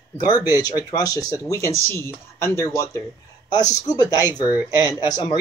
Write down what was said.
Garbage or trashes that we can see underwater. As a scuba diver and as a marine